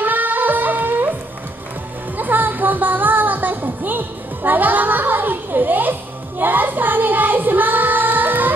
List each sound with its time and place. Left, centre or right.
0.0 s music: right
2.1 s music: right